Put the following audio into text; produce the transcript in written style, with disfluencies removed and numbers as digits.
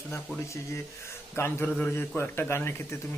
করেছি যে গান ধরে ধরে যে কয়েকটা গানের ক্ষেত্রে তুমি।